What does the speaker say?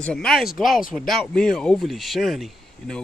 It's a nice gloss without being overly shiny. You know,